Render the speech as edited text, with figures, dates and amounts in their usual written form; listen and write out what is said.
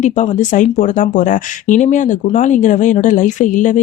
கண்டிப்பா வந்து சைன் போட தான் போறேன். இனிமே அந்த குணாலிங்கிறவ என்னோட லைஃப்ல இல்லவே.